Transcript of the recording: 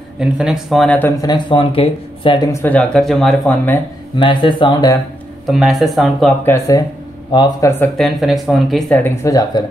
Infinix phone है तो Infinix phone के सेटिंग्स पे जाकर जो हमारे फ़ोन में मैसेज साउंड है तो मैसेज साउंड को आप कैसे ऑफ कर सकते हैं इन्फिनिक्स फ़ोन की सेटिंग्स पे जाकर।